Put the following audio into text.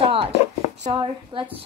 So let's.